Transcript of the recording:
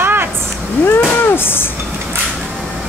Yes!